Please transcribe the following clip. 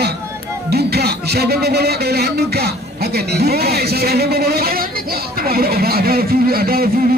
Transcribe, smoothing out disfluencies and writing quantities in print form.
Duka shagon gwagwarwa, ɗaura hannunka. Haka ne. Duka shagon gwagwarwa, ɗaura hannunka. A dawo fili, a dawo fili.